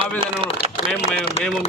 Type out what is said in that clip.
ఆవేదనను మేము.